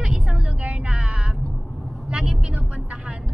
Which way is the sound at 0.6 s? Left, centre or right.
Centre.